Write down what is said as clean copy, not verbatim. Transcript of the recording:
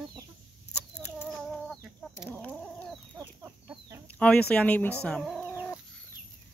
Obviously, I need me some.